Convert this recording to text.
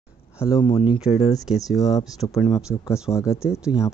Hello morning traders, कैसे हो आप? स्टॉक पॉइंट में आप सबका स्वागत है। तो यहाँ।